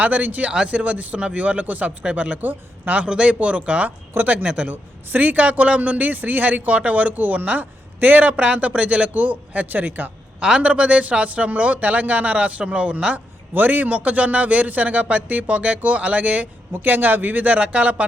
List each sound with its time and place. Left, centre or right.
0.0 s a man's voice: right
3.0 s a man's voice: right
10.4 s a man's voice: right
13.5 s a man's voice: right
16.7 s a man's voice: right